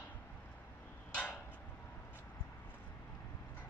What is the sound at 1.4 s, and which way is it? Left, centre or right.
Vehicle, left.